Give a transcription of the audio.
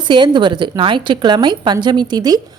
சேர்ந்து வருது. ஞாயிற்றுக்கிழமை பஞ்சமி திதி.